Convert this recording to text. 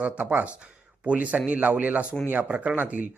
तपास पोलिसांनी लावलेला असून या प्रकरणातील.